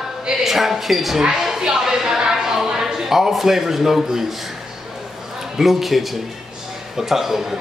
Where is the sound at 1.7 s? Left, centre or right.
Centre.